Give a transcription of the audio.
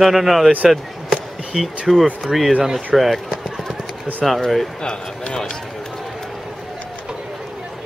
No. They said heat 2 of 3 is on the track. That's not right. I don't know. They always.